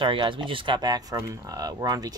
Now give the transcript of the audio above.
Sorry guys, we just got back from, we're on vacation.